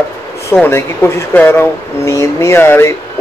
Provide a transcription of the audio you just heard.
सोने की कोशिश कर रहा हूँ, नींद नहीं आ रही।